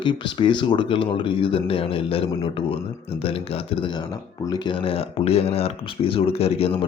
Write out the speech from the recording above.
Space കൊടുക്കുക എന്നുള്ള രീതി തന്നെയാണ് എല്ലാവരും മുന്നോട്ട് പോകുന്നത്. എന്തായാലും കാത്തിരുന്ന് കാണാം. പുള്ളി അങ്ങനെ ആർക്കും സ്പേസ് കൊടുക്കാതിരിക്കാനും.